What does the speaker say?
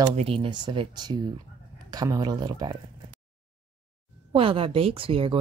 Velvetiness of it to come out a little better. While that bakes, we are going